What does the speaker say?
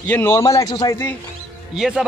ये normal exercise थी, ये सब।